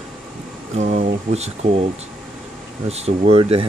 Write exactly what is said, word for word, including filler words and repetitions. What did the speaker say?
Uh, what's it called? That's the word they